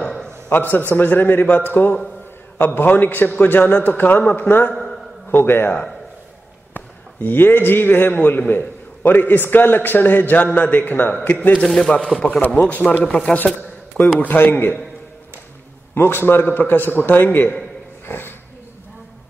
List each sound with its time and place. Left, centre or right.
0.0 s a sound: centre
0.5 s a man's voice: left
4.7 s a sound: centre
5.3 s a man's voice: left
7.2 s a man's voice: left
11.6 s speech: centre
11.9 s a man's voice: centre
12.5 s speech: left
13.6 s a sound: left
14.2 s a man's voice: left
15.9 s a man's voice: left
18.0 s dog: left